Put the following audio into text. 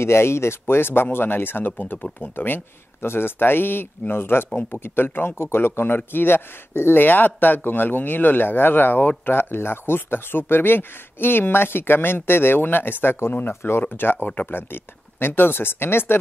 Y de ahí después vamos analizando punto por punto, ¿bien? Entonces está ahí, nos raspa un poquito el tronco, coloca una orquídea, le ata con algún hilo, le agarra a otra, la ajusta súper bien y mágicamente de una está con una flor ya otra plantita. Entonces, en este